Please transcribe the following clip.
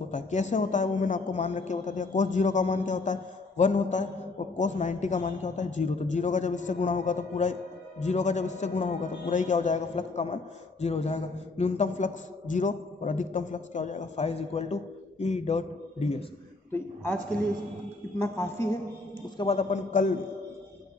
होता है। कैसे होता है वो मैंने आपको मान रख के बता दिया। कोस 0 का मान क्या होता है, 1 होता है, और कोस 90 का मान क्या होता है, 0। तो 0 का जब इससे गुणा होगा तो पूरा, 0 का जब इससे गुणा होगा तो पूरा ही क्या हो जाएगा, फ्लक्स का मान 0 हो जाएगा। न्यूनतम फ्लक्स 0 और अधिकतम फ्लक्स क्या हो जाएगा, phi is equal to E dot ds। तो आज के लिए इतना काफ़ी है। उसके बाद अपन कल।